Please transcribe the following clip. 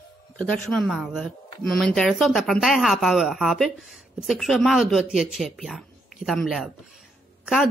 Ka dalë shumë e madhe. Më intereson ta prandaj e hapa hapin, sepse kështu e madhe duhet të jetë qepja që ta mbledh. Ka.